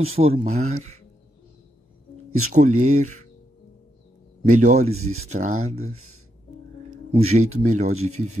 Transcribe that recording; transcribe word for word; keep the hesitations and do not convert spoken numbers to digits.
Transformar, escolher melhores estradas, um jeito melhor de viver.